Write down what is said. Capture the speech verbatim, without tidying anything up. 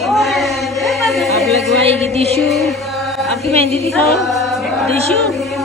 अब लगवाएगी दिशु। आपकी मेहंदी दिखाओ दिशु।